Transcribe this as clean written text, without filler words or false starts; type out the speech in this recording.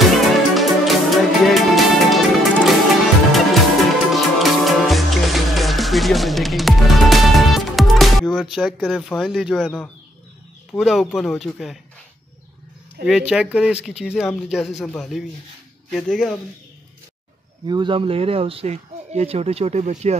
किया है कि वीडियो में देखेंगे। व्यूअर चेक करें, फाइनली जो है ना पूरा ओपन हो चुका है। ये चेक करें, इसकी चीज़ें हमने जैसे संभाली हुई हैं। ये देखा आपने, व्यूज़ हम ले रहे हैं उससे। ये छोटे छोटे बच्चे।